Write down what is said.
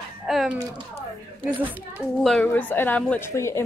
There's just loads and I'm literally in.